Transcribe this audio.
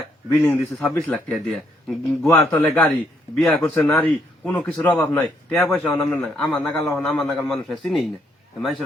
Building দিছে 26 লাখ টাকা দিয়ে, গোয়ার তলে গাড়ি, বিয়া করছে নারী, কোনো কিছুর অভাব নাই। টাকা পয়সা আপনার নাই। আমার নাগাল হন, আমার নাগাল মানুষ চিনেই না মানুষের।